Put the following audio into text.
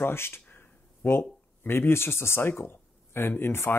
Crushed. Well, maybe it's just a cycle. And in 5